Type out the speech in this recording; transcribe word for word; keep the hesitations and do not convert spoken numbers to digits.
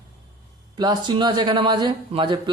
Plus চিহ্ন আছে এখানে মাঝে মাঝে।